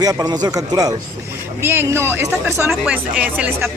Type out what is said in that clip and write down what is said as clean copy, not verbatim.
Para no ser capturados. Bien, no, estas personas pues se les capturó.